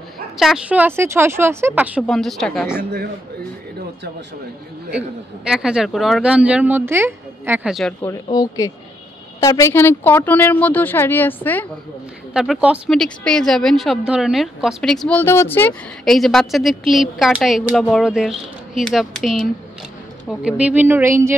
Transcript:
400 আছে, 600 আছে, 550 টাকা আছে। 1000 করে, অর্গানজার মধ্যে 1000 করে। ওকে, তারপরে এখানে কটনের মধ্যেও শাড়ি আছে। তারপর কসমেটিক্স পেয়ে যাবেন সব ধরনের। কসমেটিক্স বলতে হচ্ছে এই যে বাচ্চাদের ক্লিপ কাটা, এগুলো বড়দের হিজাব পিন। ওকে, বিভিন্ন রেঞ্জের।